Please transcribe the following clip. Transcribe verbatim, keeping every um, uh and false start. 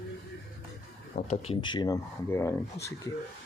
Отаким чином убираємо вусики.